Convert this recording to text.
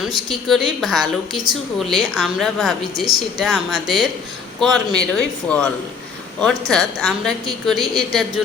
মানুষ কী করি, ভালো কিছু হলে আমরা ভাবি যে সেটা আমাদের কর্মেরই ফল। অর্থাৎ আমরা কি করি, এটার জন্য।